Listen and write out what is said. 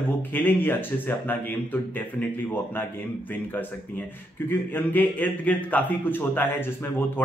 वो खेलेंगी अच्छे से अपना गेम तो डेफिनेटली वो अपना गेम विन कर सकती हैं, क्योंकि उनके इर्द गिर्द काफी कुछ होता है जिसमें वो थोड़ा।